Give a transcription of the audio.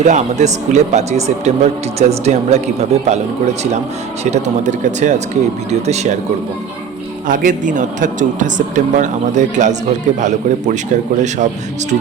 আমাদের স্কুলে 5ই September teachers day আমরা কিভাবে পালন করেছিলাম সেটা তোমাদের কাছে আজকে এই ভিডিওতে শেয়ার করব। আগের দিন অর্থাৎ 4ঠা সেপ্টেম্বর আমাদের ক্লাস ঘরকে ভালো করে পরিষ্কার করে সব।